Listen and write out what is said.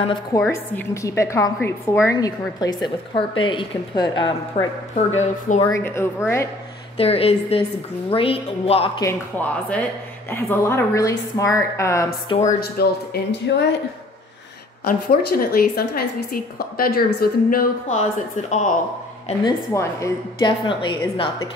Of course, you can keep it concrete flooring. You can replace it with carpet. You can put pergo flooring over it. There is this great walk-in closet that has a lot of really smart storage built into it. Unfortunately, sometimes we see bedrooms with no closets at all, and this one is definitely is not the